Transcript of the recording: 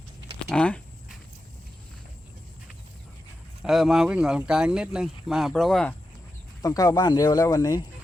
อะ เออมาวิ่งออกกำลังกายนิดนึงมาเพราะว่า ต้องเข้าบ้านเร็วแล้ววันนี้